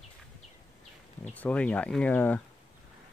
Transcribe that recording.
Một số hình ảnh.